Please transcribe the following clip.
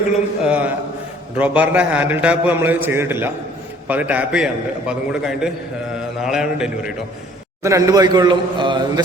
ഡ്രോബാറിന്റെ handle tap നമ്മൾ ചെയ്തിട്ടില്ല. അപ്പോൾ അത് ടാപ്പ് ചെയ്യാനുണ്ട്. അപ്പോൾ അതും കൂടെ കഴിഞ്ഞിട്ട് നാളെയാണ് ഡെലിവറി കേട്ടോ. രണ്ട് ബൈക്കുകളിലും ഇതിന്റെ.